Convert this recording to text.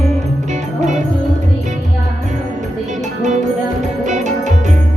ভজরে আনন্দের গৌরাঙ্গ।